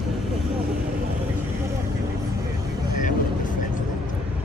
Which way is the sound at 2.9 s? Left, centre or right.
Left.